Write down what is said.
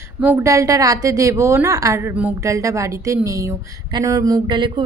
মুগ ডালটা রাতে দেবও না, আর মুগ ডালটা বাড়িতে নেইও, কেন মুগ ডালে খুব।